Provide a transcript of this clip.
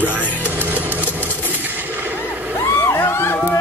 Right.